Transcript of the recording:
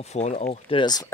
Vorne auch. Der ist.